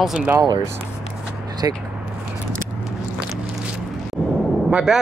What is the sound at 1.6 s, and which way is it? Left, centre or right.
Speech, right.